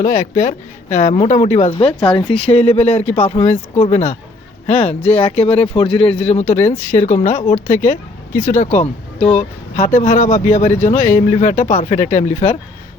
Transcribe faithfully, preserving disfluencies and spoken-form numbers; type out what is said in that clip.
এক পেয়ার মোটামুটি বাজবে চার ইঞ্চি, সেই লেভেলে আর কি পারফরমেন্স করবে না। হ্যাঁ, যে একেবারে four zero eight জিরোর মতো রেঞ্জ সেরকম না, ওর থেকে কিছুটা কম। তো হাতে ভাড়া বা বিয়া বাড়ির জন্য এই এমপ্লিফায়ারটা পারফেক্ট একটা এমপ্লিফায়ার।